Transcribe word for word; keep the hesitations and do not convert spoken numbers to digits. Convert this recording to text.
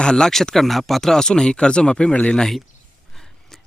दहा लाख शेतकऱ्यांना पात्र असूनही कर्जमाफी मिळाली नाही.